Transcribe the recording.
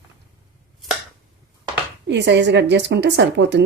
ఈ size cut చేసుకుంటే సరిపోతుంది.